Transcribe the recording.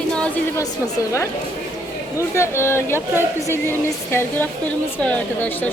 Nazilli basması var. Burada yaprak güzellerimiz, telgraflarımız var arkadaşlar.